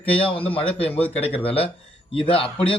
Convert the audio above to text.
இயற்கையாக வந்து மழை பெய்யும் போது கிடைக்கிறதால இதை அப்படியே.